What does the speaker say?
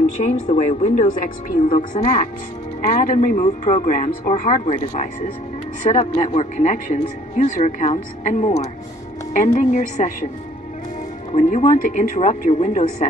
Change the way Windows XP looks and acts, add and remove programs or hardware devices, set up network connections, user accounts, and more. Ending your session. When you want to interrupt your Windows session,